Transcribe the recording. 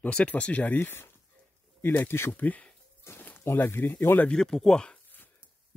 Donc cette fois-ci, j'arrive, il a été chopé, on l'a viré. Et on l'a viré pourquoi?